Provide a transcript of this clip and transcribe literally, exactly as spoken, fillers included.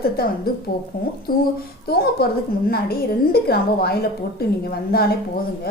வந்து போக்கும். தூ தூங்க போகிறதுக்கு முன்னாடி ரெண்டு கிராம்பை வாயில் போட்டு நீங்கள் வந்தாலே போதுங்க.